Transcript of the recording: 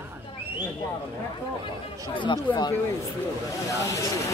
In due anche questi.